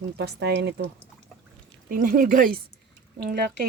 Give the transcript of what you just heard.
Impas tayo nito. Tingnan nyo guys. Ang laki.